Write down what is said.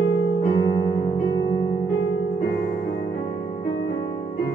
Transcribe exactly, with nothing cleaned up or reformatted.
(no speech)